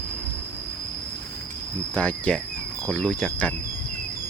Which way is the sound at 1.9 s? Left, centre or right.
Left.